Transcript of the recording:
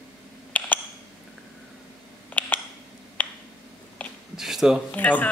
Qështu?